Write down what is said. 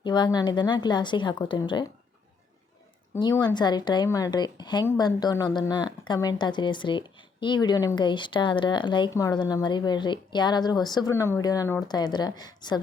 ಇವಾಗ ನಾನು ಇದನ್ನು ಗ್ಲಾಸಿಗೆ ಹಾಕೋತೀನಿ ರೀ. ನೀವು ಒಂದು ಸಾರಿ ಟ್ರೈ ಮಾಡಿರಿ, ಹೆಂಗೆ ಬಂತು ಅನ್ನೋದನ್ನು ಕಮೆಂಟಾಗಿ ತಿಳಿಸ್ರಿ. ಈ ವಿಡಿಯೋ ನಿಮ್ಗೆ ಇಷ್ಟ ಆದ್ರೆ ಲೈಕ್ ಮಾಡೋದನ್ನು ಮರಿಬೇಡ್ರಿ. ಯಾರಾದರೂ ಹೊಸಬ್ರು ನಮ್ಮ ವಿಡಿಯೋನ ನೋಡ್ತಾ ಇದ್ರೆ.